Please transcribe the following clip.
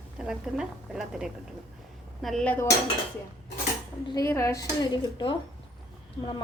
തിളക്കുന്ന വെള്ളത്തിലേക്ക് ഇട്ടു. നല്ലതുപോലെ മിക്സ് ചെയ്യാം. ഈ റേഷൻ അരി കിട്ടുമോ നമ്മളെ.